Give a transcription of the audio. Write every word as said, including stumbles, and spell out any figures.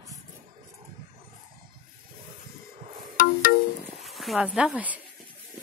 Класс, да, Вась?